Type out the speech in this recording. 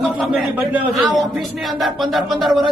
આ ઓફિસની અંદર 15-15 વર્ષ.